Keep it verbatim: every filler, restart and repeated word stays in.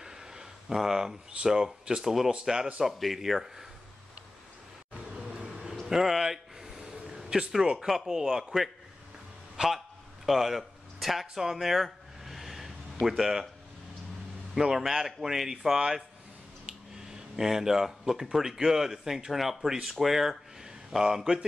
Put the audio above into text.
Um, so just a little status update here. All right, just threw a couple uh, quick hot uh, tacks on there with the Millermatic one eighty-five, and uh, looking pretty good. The thing turned out pretty square. Um, good thing.